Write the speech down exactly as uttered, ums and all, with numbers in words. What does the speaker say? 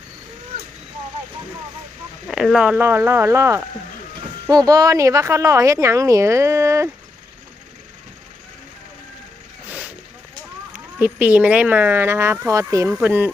ล่อล่อล่อล่อ หมู่บ่นี่ว่าเขาล่อเฮ็ดหยังนี่เออ พี่ปีไม่ได้มานะคะ พอเต็มเพิ่น